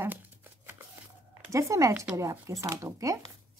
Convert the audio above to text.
जैसे मैच करे आपके साथ। ओके।